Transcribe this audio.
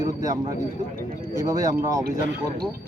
বিরুদ্ধে আমরা কিন্তু এভাবে আমরা অভিযান করব।